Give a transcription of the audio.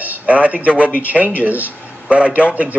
And I think there will be changes, but I don't think there